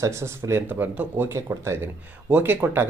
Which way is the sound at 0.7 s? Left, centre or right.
Right.